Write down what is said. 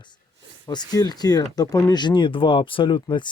Оскільки допоміжні два абсолютно.